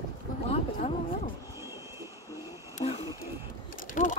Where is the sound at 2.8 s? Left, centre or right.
Left.